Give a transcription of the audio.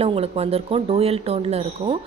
உங்களுக்கு வந்திருக்கும். டூயல் டோனில் இருக்கும்.